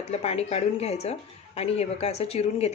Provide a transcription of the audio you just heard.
त्यातलं पाणी काढून घ्यायचं आणि हे बघा असं चिरून घेतलं.